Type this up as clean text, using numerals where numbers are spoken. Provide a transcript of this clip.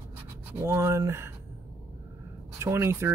1, 23.